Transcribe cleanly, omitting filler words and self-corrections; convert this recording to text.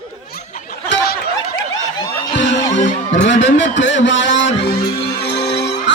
रडू नको बाळा.